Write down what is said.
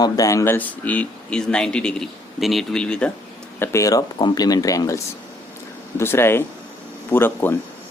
Of the angles is 90 degree, then it will be the pair of complementary angles. दुसरं आहे पूरक कोन.